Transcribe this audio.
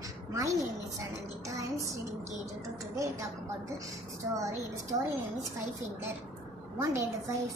My name is Anandita. I am studying KG2. Today I talk about the story. The story name is Five Finger. One day the five